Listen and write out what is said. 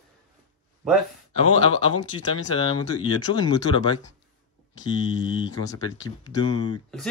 Bref. Avant que tu termines sa dernière moto, il y a toujours une moto là-bas qui. Comment ça s'appelle? Qui.